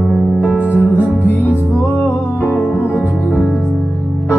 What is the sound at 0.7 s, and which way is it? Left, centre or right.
Music, left.